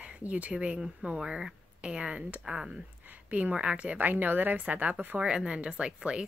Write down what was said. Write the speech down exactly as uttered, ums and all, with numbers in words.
YouTubing more and um, being more active. I know that I've said that before and then just like flake.